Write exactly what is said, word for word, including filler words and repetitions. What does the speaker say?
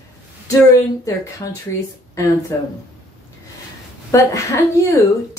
during their country's anthem. But Hanyu